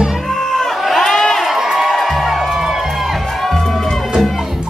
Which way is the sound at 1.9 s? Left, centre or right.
Centre.